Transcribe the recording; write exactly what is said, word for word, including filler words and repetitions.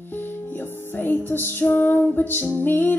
Your faith was strong, but you needed.